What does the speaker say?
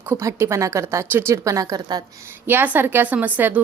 खूप हट्टीपणा करतात, चिडचिडपणा करतात, यासारख्या समस्या दूर.